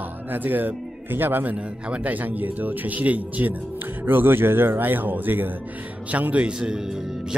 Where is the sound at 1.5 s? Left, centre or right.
Right.